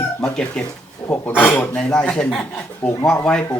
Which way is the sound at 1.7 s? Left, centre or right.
Centre.